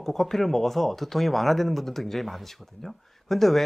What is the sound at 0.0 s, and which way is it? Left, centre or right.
Speech, centre.